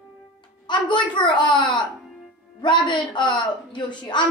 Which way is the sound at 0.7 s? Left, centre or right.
Left.